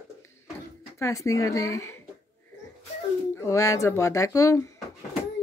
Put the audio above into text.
पास्नी गर्ने हो आज भदाको।